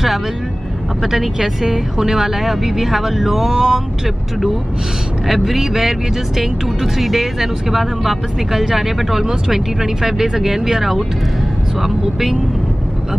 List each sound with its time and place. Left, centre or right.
1.0 s speech: centre
5.3 s speech: centre